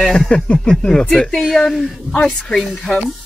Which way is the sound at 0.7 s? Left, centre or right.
Centre.